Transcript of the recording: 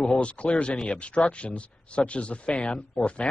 Hose clears any obstructions, such as the fan or fan.